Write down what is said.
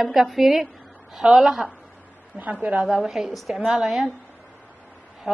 Markaa fiiri xoolaha, maxaan ku ihahdaa, waxay isticmaalayaan.